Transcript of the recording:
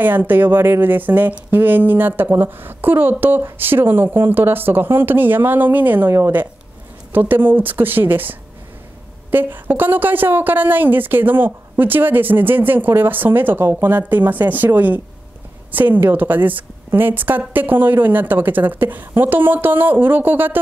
ヤンと呼ばれるですね、ゆえんになったこの黒と白のコントラストが本当に山の峰のようで、とても美しいです。で、他の会社はわからないんですけれども、うちはですね、全然これは染めとか行っていません。白い染料とかですね、使ってこの色になったわけじゃなくて、もともとの鱗が